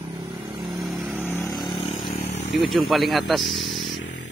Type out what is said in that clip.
Di ujung paling atas.